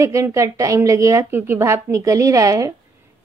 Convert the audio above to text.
Second का time लगेगा क्योंकि भाप निकल ही रहा है।